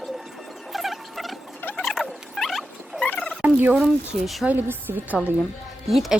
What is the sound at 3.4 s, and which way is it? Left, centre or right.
A woman's voice, centre.